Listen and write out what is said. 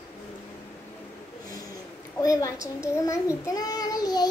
ඔය වචන ටික මං හිතනවා ඔයාලා ලියයි.